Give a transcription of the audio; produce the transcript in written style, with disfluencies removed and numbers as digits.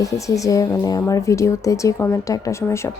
দেখেছি যে মানে আমার ভিডিওতে যে কমেন্টটা একটা সময় সব।